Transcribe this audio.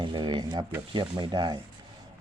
เลยนะเปรียบเทียบไม่ได้